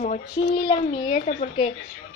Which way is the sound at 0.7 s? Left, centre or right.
Left.